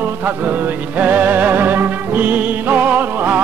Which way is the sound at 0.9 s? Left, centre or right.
Right.